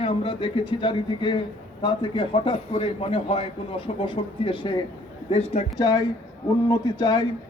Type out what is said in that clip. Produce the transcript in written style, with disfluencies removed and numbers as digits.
আমরা দেখেছি চারিদিকে, তা থেকে হঠাৎ করে মনে হয় কোনো অশুভ শক্তি এসে দেশটা চাই, উন্নতি চাই।